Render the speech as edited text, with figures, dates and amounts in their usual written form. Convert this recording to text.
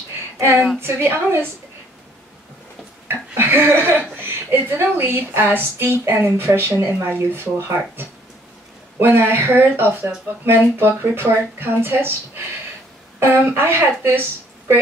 And to be honest, it didn't leave as deep an impression in my youthful heart. When I heard of the Bookman Book Report contest, I had this great